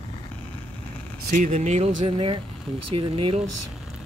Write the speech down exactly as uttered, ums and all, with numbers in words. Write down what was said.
See the needles in there? Can you see the needles?